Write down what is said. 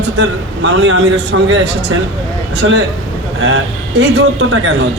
মাননীয় আমিরের সঙ্গে এসেছেন, আসলে এই দূরত্বটা কেন?